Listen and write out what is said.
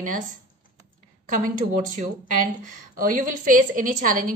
Coming towards you, and you will face any challenging.